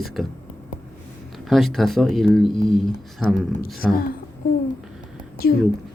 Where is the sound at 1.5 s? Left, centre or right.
Centre.